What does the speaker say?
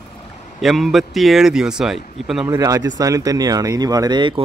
87 ദിവസമായി. ഇപ്പം നമ്മൾ രാജസ്ഥാനിൽ തന്നെയാണ്. ഇനി വളരെ